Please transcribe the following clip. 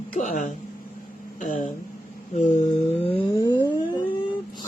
Ko ah. Ah.